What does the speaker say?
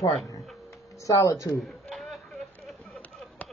Partner. Solitude.